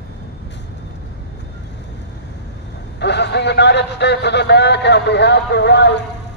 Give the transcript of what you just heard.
This is the United States of America, and we have the right.